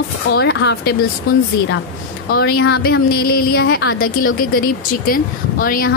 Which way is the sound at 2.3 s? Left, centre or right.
Left.